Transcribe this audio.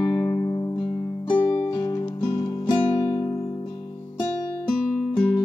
(no speech)